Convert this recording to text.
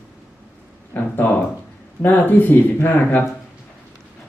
ต่อหน้าที่ 45 ครับ